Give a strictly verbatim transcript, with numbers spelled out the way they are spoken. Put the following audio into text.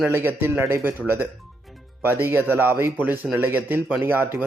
நிலையத்தில் நடைபெற்றுள்ளது. பதியதலாவை போலீஸ் நிலையத்தில் பணியாற்றி.